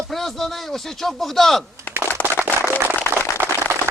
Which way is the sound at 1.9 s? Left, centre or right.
Left.